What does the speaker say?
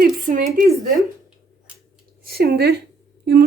Tepsime dizdim. Şimdi